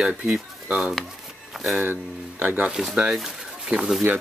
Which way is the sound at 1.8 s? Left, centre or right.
Right.